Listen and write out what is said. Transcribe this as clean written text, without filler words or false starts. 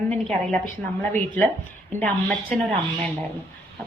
എനിക്കറിയില്ല. പക്ഷെ നമ്മളെ വീട്ടിൽ എന്റെ അമ്മച്ചനൊരു അമ്മ ഉണ്ടായിരുന്നു.